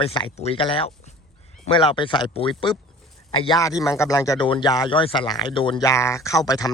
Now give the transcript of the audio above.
ไปใส่ปุ๋ยกันแล้ว เมื่อเราไปใส่ปุ๋ยปุ๊บ ไอ้หญ้าที่มันกำลังจะโดนยาย่อยสลาย โดนยาเข้าไปทำ